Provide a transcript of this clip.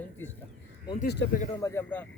29টা প্যাকেটের মাঝে আমরা।